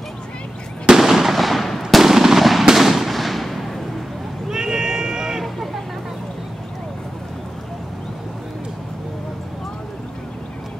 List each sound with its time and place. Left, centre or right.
0.9 s fireworks: centre
4.5 s run: right